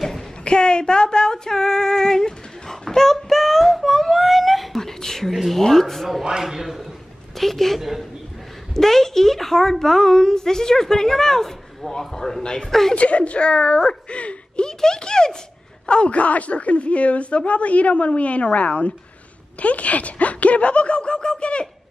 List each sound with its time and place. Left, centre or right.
0.5 s female singing: left
5.3 s speech: centre
5.6 s a woman's voice: centre
6.2 s a man's voice: centre
7.3 s a woman's voice: centre
12.9 s a woman's voice: left
14.1 s a sound: left
14.7 s a sound: centre
15.9 s speech: left